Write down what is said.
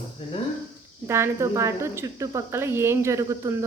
దానితో పాటు చుట్టుపక్కల ఏం జరుగుతుందో.